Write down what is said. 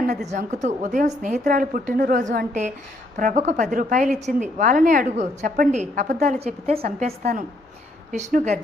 అన్నది జంకుతూ. ఉదయం స్నేహితురాలు పుట్టినరోజు అంటే ప్రభకు 10 రూపాయలు ఇచ్చింది. వాళ్ళనే అడుగు. చెప్పండి, అబద్ధాలు చెబితే చంపేస్తాను. విష్ణు.